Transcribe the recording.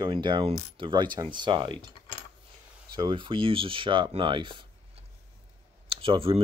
Going down the right hand side. So if we use a sharp knife, so I've removed